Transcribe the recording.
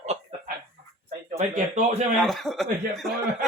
ไปเก็บโต๊ะใช่ไหมไปเก็บโต๊ะใช่ไหม